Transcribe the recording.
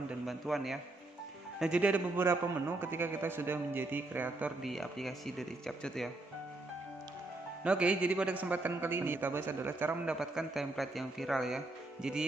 Dan bantuan ya. Nah, jadi ada beberapa menu ketika kita sudah menjadi kreator di aplikasi dari CapCut ya. Nah, oke, jadi pada kesempatan kali ini kita bahas adalah cara mendapatkan template yang viral ya. Jadi